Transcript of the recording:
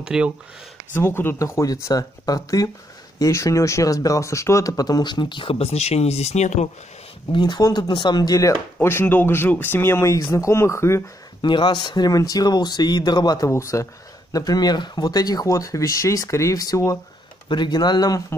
Смотрел. Сбоку тут находятся порты. Я еще не очень разбирался, что это, потому что никаких обозначений здесь нету. Магнитофон тут на самом деле очень долго жил в семье моих знакомых и не раз ремонтировался и дорабатывался. Например, вот этих вот вещей, скорее всего, в оригинальном.